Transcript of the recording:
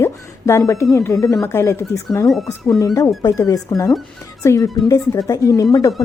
దాన్ని బట్టి నేను 2 నిమ్మకాయలు అయితే తీసుకున్నాను. ఒక స్పూన్ నిండా ఉప్పు అయితే వేసుకున్నాను. సో ఇవి పిండేసిన తర్వాత ఈ నిమ్మ డొప్ప.